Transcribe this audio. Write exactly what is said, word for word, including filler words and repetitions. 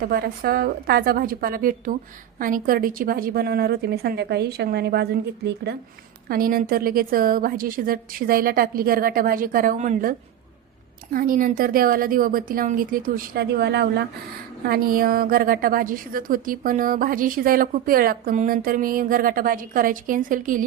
तर बराचसा ताजा भाजीपाला भेटतो. आणि करडीची भाजी बनवणार होते मी संध्याकाळी, शेंगदाणे भाजून घेतली इकडं. आणि नंतर लगेच भाजी शिजत शिजायला टाकली, गरगाटा भाजी करावं म्हणलं. आणि नंतर देवाला दिवाबत्ती लावून घेतली, तुळशीला दिवा लावला आणि गरगाटा भाजी शिजत होती, पण भाजी शिजायला खूप वेळ लागतो. मग नंतर मी गरगाटा भाजी करायची कॅन्सल केली.